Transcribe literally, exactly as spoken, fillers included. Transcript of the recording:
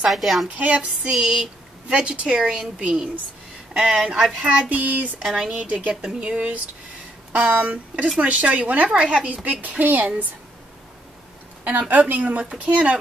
Upside down K F C vegetarian beans. And I've had these and I need to get them used. Um, I just want to show you, whenever I have these big cans and I'm opening them with the can opener,